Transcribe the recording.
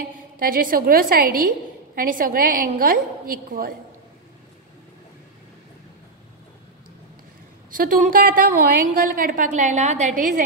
ताजे सगळ्यो सायडी आनी सगळे angle equal. So तुमकां आतां हो एंगल काडपाक लायला, that is.